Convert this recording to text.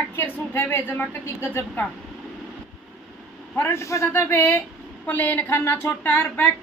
आखिर सूट है वे जमा कति गजब का। फ्रंट पर तो वे प्लेन खाना छोटा और बैक।